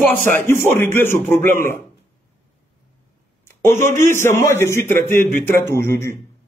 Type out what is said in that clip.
Ça, il faut régler ce problème-là. Aujourd'hui, c'est moi qui suis traité de traître aujourd'hui.